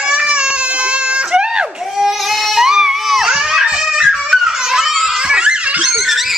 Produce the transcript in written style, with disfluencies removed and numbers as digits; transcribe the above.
Jack!